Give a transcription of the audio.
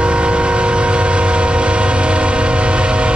(no speech)